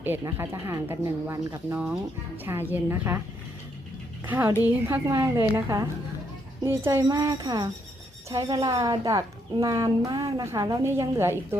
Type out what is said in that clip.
11นะคะ จะห่างกัน 1 วันกับน้องชาเย็นนะคะ ข่าวดีมากๆเลยนะคะ ดีใจมากค่ะ ใช้เวลาดักนานมากนะคะ แล้วนี่ยังเหลืออีกตัว